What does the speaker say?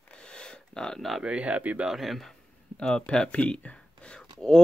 Not very happy about him. Pat Pete.